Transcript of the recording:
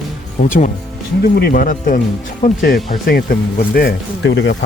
엄청 많아요. 진드물이 많았던 첫 번째 발생했던 건데 그때 우리가.